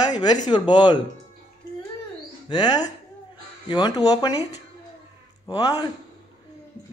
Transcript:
Where is your ball? There? You want to open it? What?